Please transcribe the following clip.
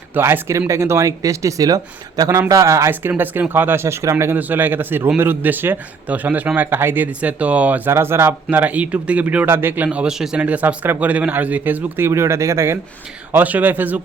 তো আইসক্রিমটা কিন্তু অনেক টেস্টি ছিল। তো এখন আমরা আইসক্রিম টাইসক্রিম খাওয়া দাওয়া শেষ করে আমরা কিন্তু চলে গেছি রুমের উদ্দেশ্যে। তো সন্দেশ মামা একটা হাই দিয়ে দিচ্ছে। তো যারা যারা আপনারা ইউটিউব থেকে ভিডিওটা দেখলেন, অবশ্যই চ্যানেলটিকে সাবস্ক্রাইব করে দেবেন। আর যদি ফেসবুক থেকে ভিডিওটা দেখে থাকেন, অবশ্যই ভাই ফেসবুক।